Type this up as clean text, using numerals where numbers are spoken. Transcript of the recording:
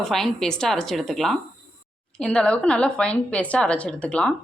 Fine பேஸ்ட்டாக அரைச்சி எடுத்துக்கலாம். இந்த அளவுக்கு நல்லா ஃபைன் பேஸ்ட்டாக அரைச்சி எடுத்துக்கலாம்.